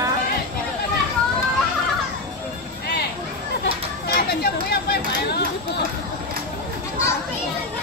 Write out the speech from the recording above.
那个就不要拜拜了。